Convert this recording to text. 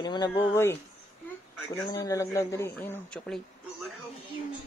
Kunin mo na, Boboy. Kunin mo na yung lalaglag, dali. Ayun, oh, chocolate.